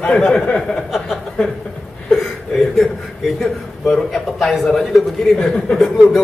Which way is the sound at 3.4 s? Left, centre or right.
Centre.